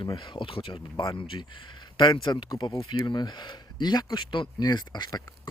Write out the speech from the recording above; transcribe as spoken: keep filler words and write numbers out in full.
Od chociażby Bungie. Tencent kupował firmy i jakoś to nie jest aż tak.